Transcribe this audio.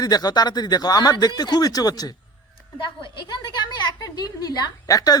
দেখাও, তাড়াতাড়ি দেখাও, আমার দেখতে খুব ইচ্ছে করছে। দেখো, এখান থেকে আমি একটা ডিম নিলাম। একটা।